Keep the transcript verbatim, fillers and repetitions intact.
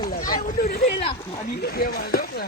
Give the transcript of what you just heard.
કાંઈ ઊંડું નથી એલા.